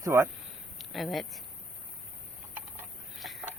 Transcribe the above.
Var. Evet.